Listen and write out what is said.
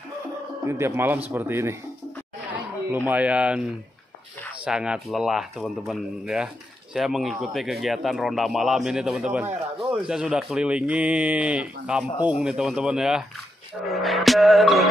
Ini tiap malam seperti ini. Lumayan sangat lelah teman-teman ya. Saya mengikuti kegiatan ronda malam ini teman-teman. Saya sudah kelilingi kampung nih teman-teman ya.